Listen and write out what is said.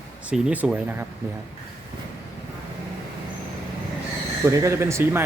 สีนี้สวยนะครับนี่ครับ ตัวนี้ก็จะเป็นสีใหม่